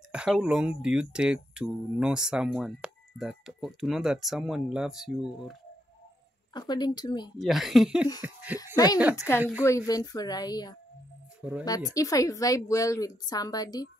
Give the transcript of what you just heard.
How long do you take to know someone, that to know that someone loves you or According to me, mine, it can go even for a year. But For a year. If I vibe well with somebody.